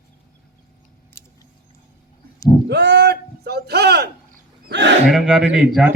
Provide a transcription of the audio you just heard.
Madam గారిని జాతీయ.